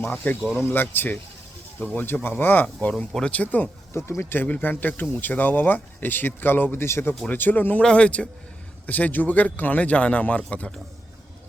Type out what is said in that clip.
মাকে গরম লাগছে, তো বলছে বাবা গরম পড়েছে তো, তো তুমি টেবিল ফ্যানটা একটু মুছে দাও বাবা, এই শীতকাল অবধি সে তো পড়েছিল, নোংরা হয়েছে। তো সেই যুবকের কানে যায় না আমার কথাটা।